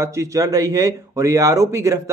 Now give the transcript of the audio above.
बातचीत चल रही है और ये आरोपी गिरफ्तार।